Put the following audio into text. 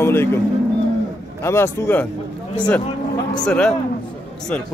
Alaykum. Hammasi tug'an. Qisir. Qisir, ha? Qisir.